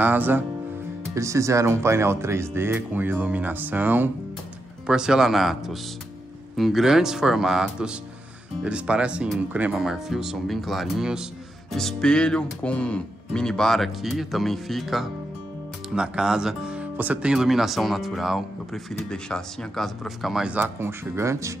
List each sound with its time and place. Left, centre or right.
0.0 s speech: centre